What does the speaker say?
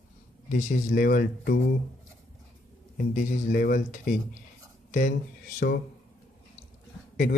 This is level 2 and this is level 3. Then so it will.